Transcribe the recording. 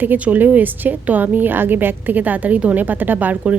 থেকে চলেও এসছে। তো আমি আগে ব্যাগ থেকে তাড়াতাড়ি ধনে পাতাটা বার করে।